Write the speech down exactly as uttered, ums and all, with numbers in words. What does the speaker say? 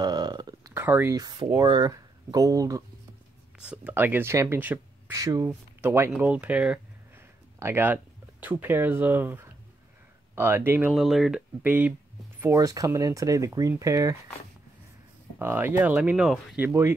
Uh, Curry four gold, like his championship shoe, the white and gold pair. I got two pairs of uh, Damian Lillard Babe fours coming in today, the green pair. Uh, yeah, let me know. Your boy.